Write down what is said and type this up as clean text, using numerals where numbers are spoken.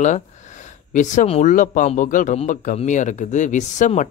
விஷம் உள்ள பாம்புகள் ரொம்ப கம்மியாக இருக்குது. விஷம்.